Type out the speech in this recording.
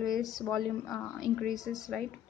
Volume increases, right?